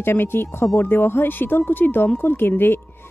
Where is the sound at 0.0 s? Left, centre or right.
Left.